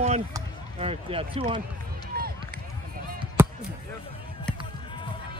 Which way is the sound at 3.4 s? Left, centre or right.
Centre.